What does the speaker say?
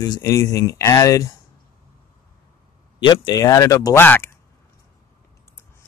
There's anything added. Yep, they added a black.